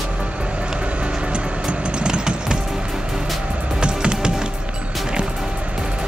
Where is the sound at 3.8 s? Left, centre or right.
Centre.